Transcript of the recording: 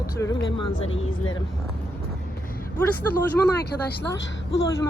Otururum ve manzarayı izlerim. Burası da lojman arkadaşlar. Bu lojman.